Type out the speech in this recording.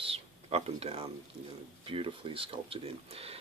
up and down, you know, beautifully sculpted in.